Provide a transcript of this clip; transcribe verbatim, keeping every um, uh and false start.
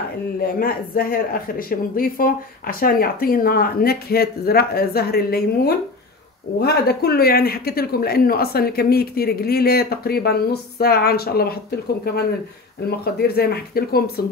الماء الزهر آخر إشي بنضيفه عشان يعطينا نكهة زهر الليمون. وهذا كله يعني حكيت لكم لأنه أصلا الكمية كتير قليله، تقريبا نص ساعة. ان شاء الله بحط لكم كمان المقادير زي ما حكيت لكم بصندوق.